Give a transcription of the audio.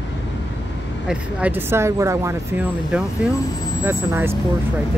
I decide what I want to film and don't film. That's a nice Porsche right there.